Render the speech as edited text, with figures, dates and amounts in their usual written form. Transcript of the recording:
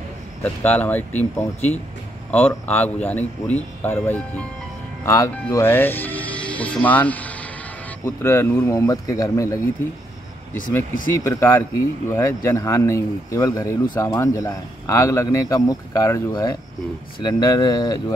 तत्काल हमारी टीम पहुंची और आग बुझाने की पूरी कार्रवाई की। आग जो है उस्मान पुत्र नूर मोहम्मद के घर में लगी थी, जिसमें किसी प्रकार की जो है जनहानि नहीं हुई, केवल घरेलू सामान जला है। आग लगने का मुख्य कारण जो है सिलेंडर जो।